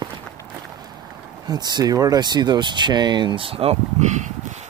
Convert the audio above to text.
Let's see, where did I see those chains? Oh.